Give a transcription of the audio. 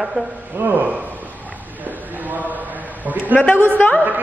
¿No te gustó?